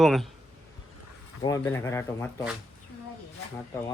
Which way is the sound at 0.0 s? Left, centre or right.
Centre.